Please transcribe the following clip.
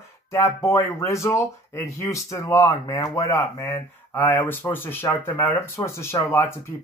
Dat Boy Rizzle, and Houston Long, man. What up, man? I was supposed to shout them out. I'm supposed to shout lots of people.